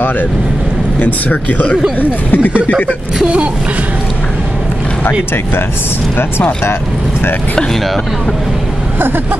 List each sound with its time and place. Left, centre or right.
1.0 s speech: left
2.0 s speech: left